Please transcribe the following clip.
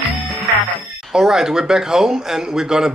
Alright, we're back home and we're gonna